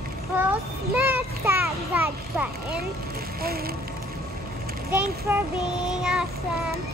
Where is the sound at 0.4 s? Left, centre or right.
Centre.